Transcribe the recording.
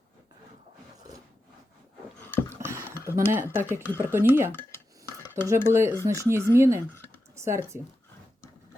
У мене, так як гіпертонія, то вже були значні зміни в серці.